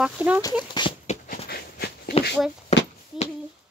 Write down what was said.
Walking over here. Y pues, sí.